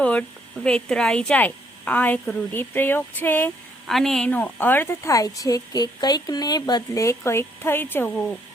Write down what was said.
વેતરાઈ જાય. આ એક રૂઢિપ્રયોગ છે અને એનો અર્થ થાય છે કે કંઈકને બદલે કંઈક થઈ જવું.